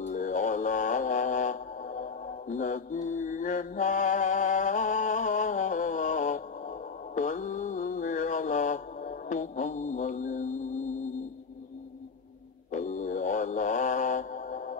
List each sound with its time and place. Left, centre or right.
0.0 s mantra: left
12.7 s mantra: left